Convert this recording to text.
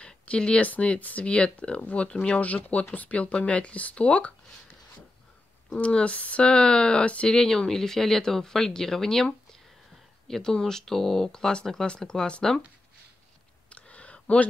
Телесный цвет. Вот у меня уже кот успел помять листок. С сиреневым или фиолетовым фольгированием. Я думаю, что классно, классно, классно. Можно.